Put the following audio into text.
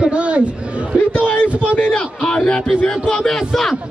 Mais. Então é isso, família. A Raps recomeça.